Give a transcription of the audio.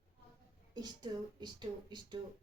ಇಷ್ಟು ಇಷ್ಟು ಇಷ್ಟು.